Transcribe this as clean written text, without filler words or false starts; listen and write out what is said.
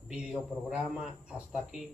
Videoprograma hasta aquí.